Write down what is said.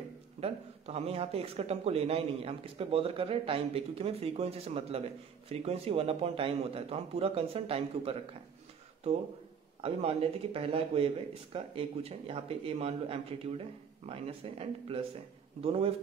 Done. तो हमें यहाँ पे एक्स का टर्म को लेना ही नहीं है, हम किस पे बॉदर कर रहे हैं, टाइम पे, क्योंकि हमें फ्रीक्वेंसी से मतलब है, frequency 1 upon time होता है, तो हम पूरा कंसर्न टाइम के ऊपर रखा है। तो अभी मान लेते हैं कि पहला एक वेव है, इसका ए कुछ है, यहाँ पे ए मान लो एम्पलीट्यूड है, माइनस है एंड प्लस है, दोनों वेव।